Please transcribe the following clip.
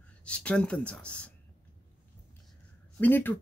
strengthens us. We need to